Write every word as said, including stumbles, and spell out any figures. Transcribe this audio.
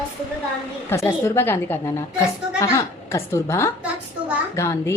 కస్తూర్బా గాంధీ. కస్తూర్బా గాంధీ కాదు నాన్న. కస్- కస్తూర్బా. ఆహా, కస్తూర్బా కస్తూర్బా గాంధీ.